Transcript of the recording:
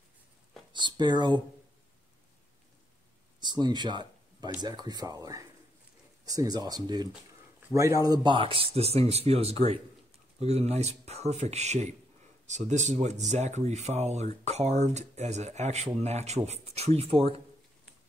Sparrow Slingshot by Zachary Fowler. This thing is awesome, dude. Right out of the box, this thing feels great. Look at the nice, perfect shape. So this is what Zachary Fowler carved as an actual natural tree fork.